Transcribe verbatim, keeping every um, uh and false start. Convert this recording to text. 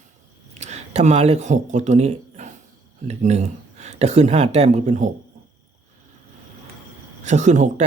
ถ้ามาเลขหกก็ตัวนี้ เลขหนึ่งแต่ขึ้นห้าแต้มก็เป็นหก ถ้าขึ้นหกแต้ม